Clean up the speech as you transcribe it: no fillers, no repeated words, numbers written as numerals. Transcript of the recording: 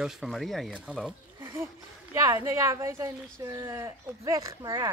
Joost van Maria hier, hallo. Ja, nou ja, wij zijn dus op weg, maar ja,